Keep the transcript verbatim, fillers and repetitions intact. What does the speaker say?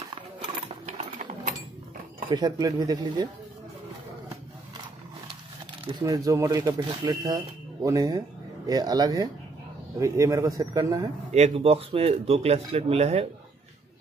Pressure plate भी देख लीजिए, इसमें जो मॉडल का प्रेशर प्लेट था वो नहीं है, ये अलग है। अभी ये मेरे को सेट करना है। एक बॉक्स में दो क्लच प्लेट मिला है।